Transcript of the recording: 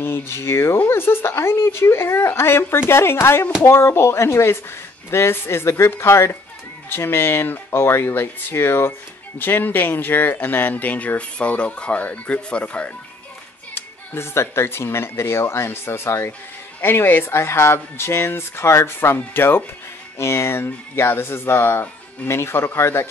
Need You. Is this the I Need You era? I am forgetting. I am horrible. Anyways, this is the group card. Jimin, Oh Are You Late Too, Jin Danger, and then Danger photo card, group photo card. This is a 13-minute video. I am so sorry. Anyways, I have Jin's card from Dope, and yeah, this is the mini photo card that